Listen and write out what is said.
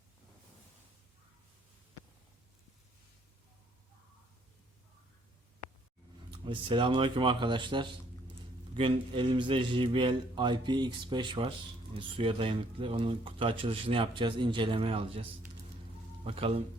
Selamünaleyküm arkadaşlar. Bugün elimizde JBL IPX5 var. Suya dayanıklı. Onun kutu açılışını yapacağız. İncelemeye alacağız. Bakalım.